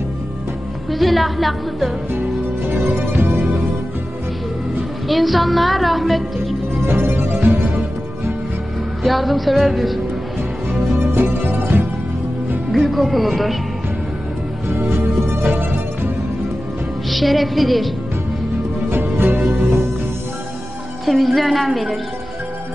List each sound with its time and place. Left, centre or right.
0.9 s a woman's voice: centre
5.0 s music: centre
6.9 s music: right
9.0 s a woman's voice: centre
11.0 s music: right
12.7 s a woman's voice: centre
15.2 s music: right
17.1 s a woman's voice: centre
18.9 s music: right
21.0 s a woman's voice: centre